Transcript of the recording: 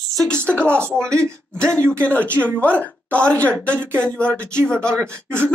6th class only, then you can achieve your target. Then you can achieve your target. You should.